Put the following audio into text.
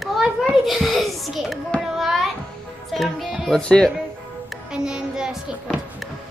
Well, I've already done the skateboard a lot, so I'm gonna do the Let's see it. And then the skateboard.